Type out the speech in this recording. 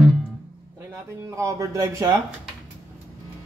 Try natin yung naka-overdrive siya.